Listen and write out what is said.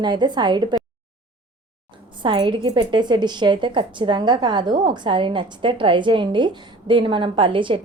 అయితే సైడ్కి పెట్టేసే డిష్ అయితే ఖచ్చితంగా కాదు. ఒకసారి నచ్చితే ట్రై చేయండి. దీన్ని మనం పల్లీ చట్నీ.